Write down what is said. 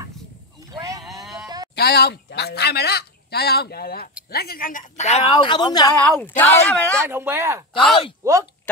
Chơi không? Bắt tay mày đó. Chơi không? Chơi đó. Lấy cái cân. Chơi không? Tao bưng nè. Chơi không? Chơi mày đó. Chơi thùng bia. Chơi. Quất.